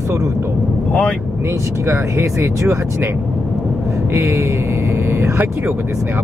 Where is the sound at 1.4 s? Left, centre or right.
Right.